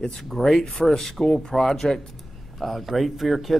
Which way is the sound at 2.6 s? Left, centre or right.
Centre.